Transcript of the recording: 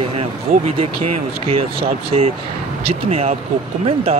हैं वो भी देखें, उसके हिसाब से जितने आपको कमेंट आ।